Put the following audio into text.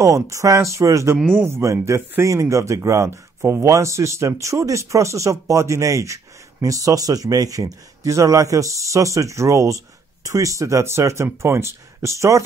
On transfers the movement, the thinning of the ground from one system through this process of badinage, means sausage making. These are like a sausage rolls twisted at certain points.